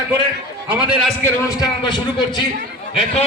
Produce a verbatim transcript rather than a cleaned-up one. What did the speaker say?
করে আমাদের আজকের অনুষ্ঠান আমরা শুরু করছি এখন।